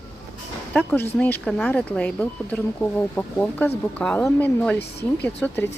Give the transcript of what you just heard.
Також знижка на Red Label, подарункова упаковка з бокалами 0,7.